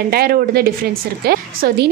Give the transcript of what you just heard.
2000 ஓட்டு தான் டிஃப்ரென்ஸ் இருக்குது. ஸோ.